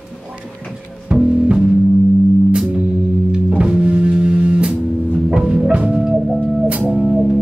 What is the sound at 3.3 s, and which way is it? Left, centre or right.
Music, right.